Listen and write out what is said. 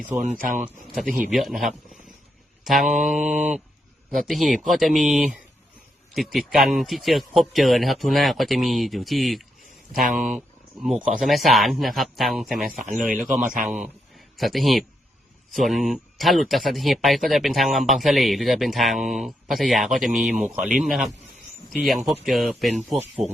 โซนทางสัตหีบเยอะนะครับ ทาง สัตหีบก็จะมี ติดกันที่เจอพบเจอนะครับ ทูน่าก็จะมีอยู่ที่ทางหมู่เกาะแสมสารนะครับ ทางแสมสารเลยแล้วก็มาทางสัตหีบ ส่วนถ้าหลุดจากสัตหีบไปก็จะเป็นทางบางเสร่หรือจะเป็นทางพัทยาก็จะมีหมู่เกาะลิ้นนะครับ ที่ยังพบเจอเป็นพวกฝูง